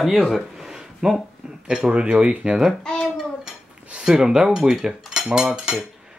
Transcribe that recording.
Болоньезе. Ну, это уже дело ихнее, да? С сыром, да, вы будете? Молодцы.